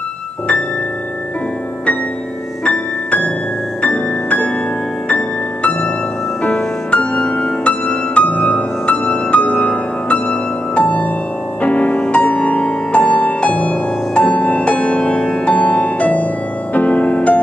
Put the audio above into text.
(no speech)